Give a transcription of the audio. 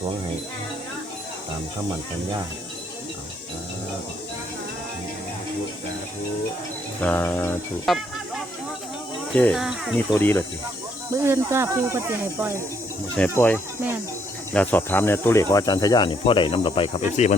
รวงให้ตามคำมั่นสัญญา เอา สาธุ สาธุ สาธุ ครับ เจ้ มีตัวดีเลยสิ มื้ออื่นตัวปู่เพิ่นสิให้ปล่อย ใช่ปล่อย แม่น แล้วสอบถามเนี่ย ตัวเลขของอาจารย์ชายานี่พอได้นำต่อไปครับ เอฟซี